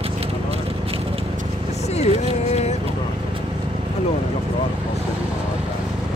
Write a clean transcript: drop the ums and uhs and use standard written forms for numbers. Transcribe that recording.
Sì, allora. Io ho provato.